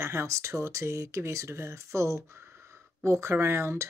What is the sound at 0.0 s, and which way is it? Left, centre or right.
Speech, right.